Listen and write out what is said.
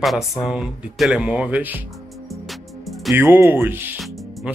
Reparação de telemóveis. E hoje nós